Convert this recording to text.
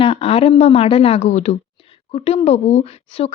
ಆರಂಭ ಮಾಡಲಾಗುವುದು. ಕುಟುಂಬವು ಸುಖ.